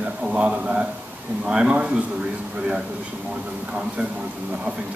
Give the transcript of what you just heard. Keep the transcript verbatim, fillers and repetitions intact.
A lot of that, in my mind, was the reason for the acquisition more than the content, more than the Huffington.